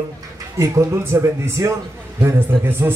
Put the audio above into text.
Y con dulce bendición de nuestro Jesús.